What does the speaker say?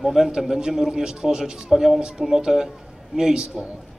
Momentem będziemy również tworzyć wspaniałą wspólnotę miejską.